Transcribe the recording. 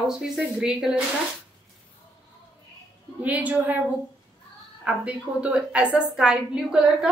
Blouse piece है grey colour का। ये जो है वो आप देखो तो ऐसा sky blue colour का।